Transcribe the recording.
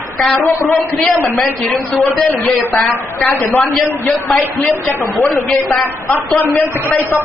ការរួបរួមគ្នាមិនមែនជារឿងស្រួលទេលោកយាយតា។ កាលជំនាន់យើងបែកភ្លាម79 លោកយាយតាអត់ទាន់មានសេចក្តីសុខ។